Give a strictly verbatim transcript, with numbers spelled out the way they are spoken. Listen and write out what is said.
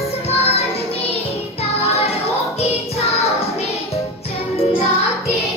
आसमान में तारों की छाँव में चंदा के।